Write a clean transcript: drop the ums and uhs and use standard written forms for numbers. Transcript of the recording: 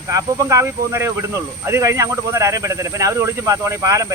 അപ്പൂപ്പൻ കാവി പോകുന്നവരെ വിടുന്നുള്ളൂ. അത് കഴിഞ്ഞ് അങ്ങോട്ട് പോകുന്നവരും വിടത്തില്ല. പിന്നെ അവർ ഒളിച്ചും പാത്തുവാണെങ്കിൽ പാലം.